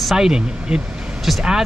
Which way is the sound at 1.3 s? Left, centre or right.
Centre.